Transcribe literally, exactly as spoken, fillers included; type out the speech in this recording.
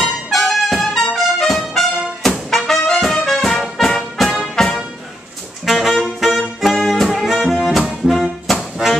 (no speech)